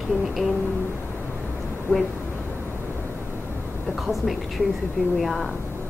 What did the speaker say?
In with the cosmic truth of who we are.